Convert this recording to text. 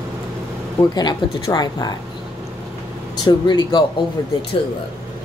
Where can I put the tripod to really go over the tub?